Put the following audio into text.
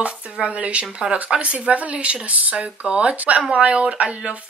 The Revolution products. Honestly, Revolution is so good. Wet n Wild, I love